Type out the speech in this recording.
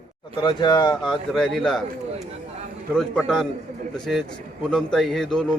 17च्या आज रॅलीला फिरोज पठाण तसेच पूनमताई हे दोन.